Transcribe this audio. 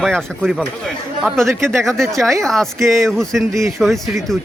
সবাই আশা করি ভালো। আপনাদেরকে দেখাতে চাই আজকে হোসেন্দি শহীদ স্মৃতি।